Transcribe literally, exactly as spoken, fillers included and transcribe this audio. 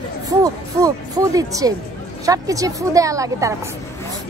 ফু ফু ফু দিচ্ছে, সবকিছু ফু দেয়া লাগে তারা।